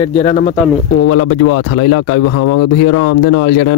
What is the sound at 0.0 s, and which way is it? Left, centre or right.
Speech, left.